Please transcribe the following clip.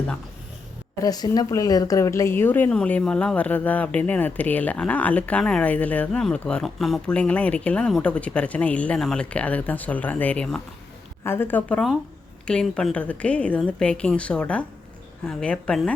தான். வேறு சின்ன பிள்ளைகள் இருக்கிற வீட்டில் யூரியன் மூலியமாலாம் வர்றதா அப்படின்னு எனக்கு தெரியலை. ஆனால் அழுக்கான இதில் இருந்து நம்மளுக்கு வரும். நம்ம பிள்ளைங்கள்லாம் இருக்கையில அந்த மூட்டைப்பூச்சி பிரச்சனை இல்லை நம்மளுக்கு. அதுக்கு தான் சொல்கிறேன் தைரியமாக. அதுக்கப்புறம் க்ளீன் பண்ணுறதுக்கு இது வந்து பேக்கிங் சோடா, வேப்பெண்ணெய்.